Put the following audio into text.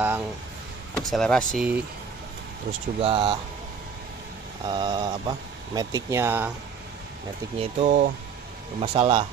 Akselerasi, terus juga maticnya itu bermasalah.